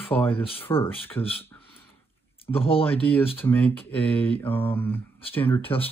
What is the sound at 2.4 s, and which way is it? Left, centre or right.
Mantra, centre.